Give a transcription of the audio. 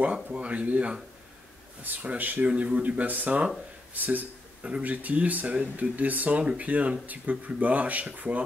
Pour arriver à se relâcher au niveau du bassin, l'objectif, ça va être de descendre le pied un petit peu plus bas à chaque fois.